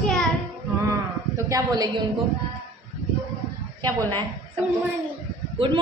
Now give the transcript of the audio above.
हाँ, तो क्या बोलेगी उनको? क्या बोलना है सबको? गुड।